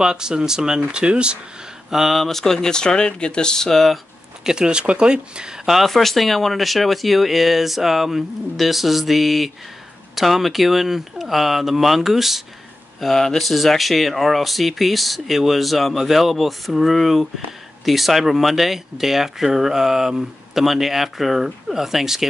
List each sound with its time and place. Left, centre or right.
0.0 s speech: centre
1.9 s speech: centre
4.5 s speech: centre
5.7 s speech: centre
13.0 s speech: centre